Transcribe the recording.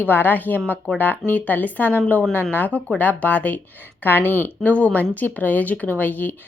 వారాహి అమ్మ కూడా, నీ తల్లి స్థానంలో ఉన్న నాకు కూడా బాధే. కానీ నువ్వు మంచి ప్రయోజకునివయ్యి.